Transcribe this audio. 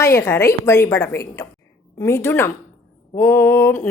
விநாயகரை வழிபட வேண்டும். மிதுனம். ஓம்.